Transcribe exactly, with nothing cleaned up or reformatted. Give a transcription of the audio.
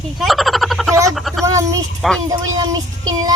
খাই। তাহলে তোমার মিষ্টি কিনতে বললাম, মিষ্টি কিনলা।